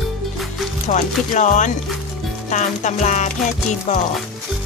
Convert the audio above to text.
ถอนพิษร้อน ตามตำราแพทย์จีนบอก